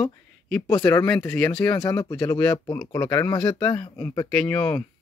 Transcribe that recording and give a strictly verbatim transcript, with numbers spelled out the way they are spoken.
Y posteriormente, si ya no sigue avanzando, pues ya lo voy a colocar en maceta, un pequeño.